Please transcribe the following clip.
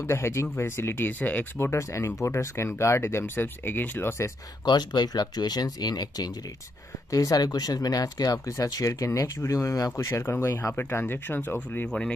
The hedging facilities, exporters and importers can guard themselves against losses caused by fluctuations in exchange rates. तो ये सारे questions मैंने आज के आपके साथ शेयर किए। नेक्स्ट वीडियो में मैं आपको शेयर करूंगा यहाँ पे transactions of foreign.